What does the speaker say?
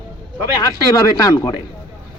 সবাই হাতটা এভাবে টান করেন।